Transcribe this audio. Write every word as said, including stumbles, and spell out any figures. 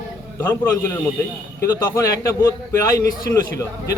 ধরমপুর অঞ্চলের মধ্যেই, কিন্তু তখন একটা বুথ প্রায় নিশ্চিহ্ন ছিল, যেটা।